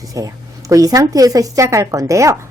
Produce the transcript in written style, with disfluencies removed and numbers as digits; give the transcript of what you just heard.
주세요. 이 상태에서 시작할 건데요.